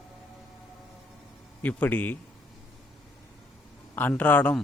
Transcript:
இப்படி அன்றாடம்.